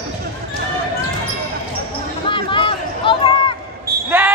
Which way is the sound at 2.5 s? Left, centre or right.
Centre.